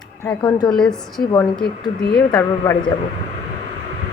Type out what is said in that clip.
এখন চলে এসেছি বনিকে একটু দিয়ে তারপর বাড়ি যাব।